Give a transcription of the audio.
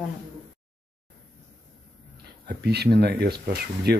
А письменно, я спрашиваю, где?